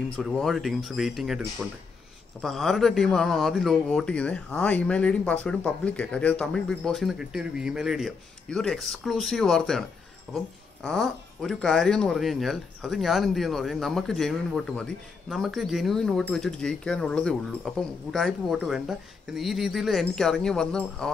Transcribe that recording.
ഒരുപാട് teams waiting ആയിട്ട് നിൽപ്പുണ്ട്. അപ്പോൾ ആരുടെ ടീമാണോ ആദ്യം വോട്ട് ചെയ്യുന്നത് ആ ഇമെയിൽ ഐഡിയും പാസ്വേഡും പബ്ലിക്കാണ്. കാര്യം അത് തമിഴ് ബിഗ് ബോസിൽ നിന്ന് കിട്ടിയൊരു ഇമെയിൽ ഐഡിയാണ്. ഇതൊരു എക്സ്ക്ലൂസീവ് വാർത്തയാണ്. അപ്പം ആ ഒരു കാര്യം എന്ന് പറഞ്ഞു കഴിഞ്ഞാൽ അത് ഞാൻ എന്ത് ചെയ്യുമെന്ന് പറഞ്ഞാൽ നമുക്ക് ജെന്യൂൻ വോട്ട് മതി, നമുക്ക് ജെന്യൂൻ വോട്ട് വെച്ചിട്ട് ജയിക്കാനുള്ളതേ ഉള്ളൂ. അപ്പം ഉടായ്പ വോട്ട് വേണ്ട എന്ന് ഈ രീതിയിൽ എനിക്കറിഞ്ഞ് വന്ന്.